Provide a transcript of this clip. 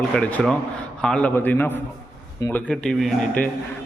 கிடச்சிரும். ஹாலில் பார்த்தீங்கன்னா உங்களுக்கு டிவி யூனிட்டு.